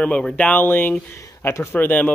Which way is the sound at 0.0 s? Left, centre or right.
Centre.